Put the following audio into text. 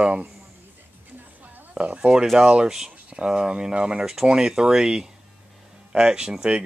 $40. You know, I mean, there's 23 action figures.